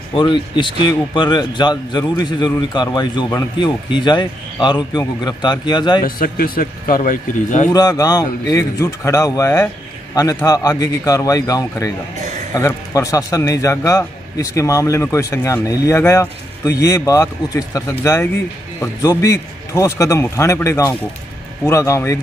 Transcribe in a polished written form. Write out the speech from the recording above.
और इसके ऊपर ज़रूरी से ज़रूरी कार्रवाई जो बनती है वो की जाए, आरोपियों को गिरफ्तार किया जाए, सख्त से सख्त कार्रवाई करी जाए। पूरा गांव एकजुट खड़ा हुआ है, अन्यथा आगे की कार्रवाई गांव करेगा। अगर प्रशासन नहीं जागा, इसके मामले में कोई संज्ञान नहीं लिया गया, तो ये बात उच्च स्तर तक जाएगी और जो भी ठोस कदम उठाने पड़े गांव को, पूरा गांव एक।